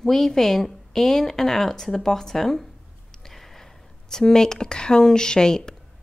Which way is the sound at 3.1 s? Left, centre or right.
Centre.